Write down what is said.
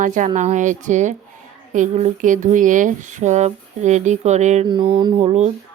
মাছ আনা হয়েছে। এগুলোকে ধুয়ে সব রেডি করে নুন হলুদ।